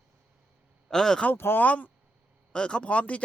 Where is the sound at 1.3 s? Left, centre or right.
Left.